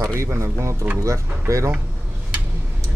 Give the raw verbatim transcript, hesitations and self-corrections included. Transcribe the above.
Arriba en algún otro lugar, pero.